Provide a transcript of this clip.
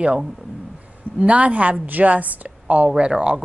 not have just all red or all